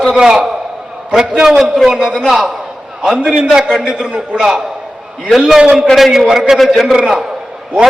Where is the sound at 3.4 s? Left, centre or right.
Centre.